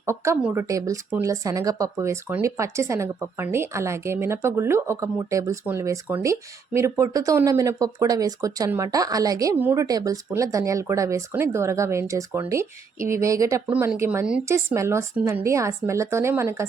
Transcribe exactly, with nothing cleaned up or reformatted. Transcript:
ఒక మూడు టేబుల్ స్పూన్ల శనగపప్పు వేసుకోండి, పచ్చి శనగపప్పు అండి. అలాగే మినపగుళ్ళు ఒక మూడు టేబుల్ స్పూన్లు వేసుకోండి. మీరు పొట్టుతో ఉన్న మినపప్పు కూడా వేసుకోవచ్చు అనమాట. అలాగే మూడు టేబుల్ స్పూన్ల ధనియాలు కూడా వేసుకుని దోరగా వేయించేసుకోండి. ఇవి వేగేటప్పుడు మనకి మంచి స్మెల్ వస్తుందండి. ఆ స్మెల్తోనే మనకు.